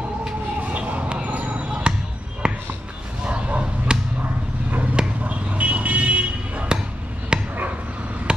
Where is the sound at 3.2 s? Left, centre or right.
Right.